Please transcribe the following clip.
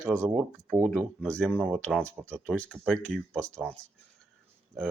Разговор по поводу наземного транспорта, то есть КП «Киевпастранс».